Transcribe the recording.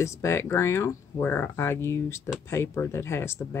This background where I use the paper that has the